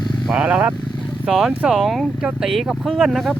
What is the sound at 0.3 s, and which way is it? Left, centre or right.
Speech, centre.